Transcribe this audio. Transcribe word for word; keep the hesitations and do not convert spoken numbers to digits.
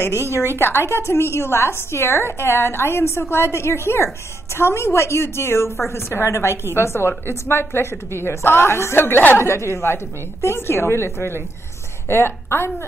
Lady Eureka, I got to meet you last year, and I am so glad that you're here. Tell me what you do for Husqvarna Viking. First of all, it's my pleasure to be here, Sarah. I'm so glad that you invited me. it's Thank you. Really thrilling. Uh, I'm